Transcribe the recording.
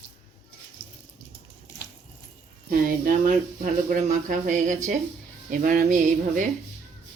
হ্যাঁ, এটা আমার ভালো করে মাখা হয়ে গেছে। এবার আমি এইভাবে